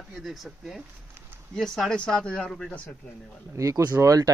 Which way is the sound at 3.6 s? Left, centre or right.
Right.